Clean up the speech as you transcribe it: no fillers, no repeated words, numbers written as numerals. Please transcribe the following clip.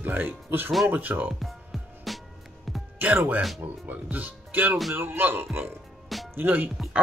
Like, what's wrong with y'all? Ghetto ass motherfucker. Just ghetto little motherfucker. You know, I